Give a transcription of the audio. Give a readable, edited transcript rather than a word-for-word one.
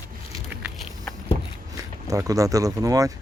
Так, куди телефонувати?